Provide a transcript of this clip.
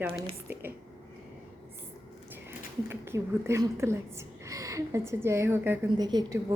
Domino's থেকে। কি ভূতের মতো লাগছে। আচ্ছা যাই হোক, এখন দেখি একটু।